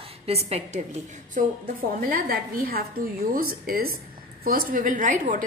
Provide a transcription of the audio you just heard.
respectively. So the formula that we have to use is, first we will write what